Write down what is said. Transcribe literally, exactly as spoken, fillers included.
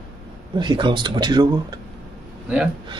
When he comes to material world. Yeah.